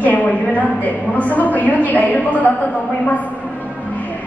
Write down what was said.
見を言うなんてものすごく勇気がいることだったと思います。